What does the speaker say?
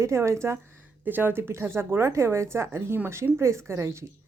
ठेवायचा, त्याच्यावरती पिठाचा गोळा ठेवायचा आणि ही मशीन प्रेस करायची.